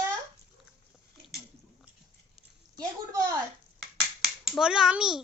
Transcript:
কে good boy? বলো আমি।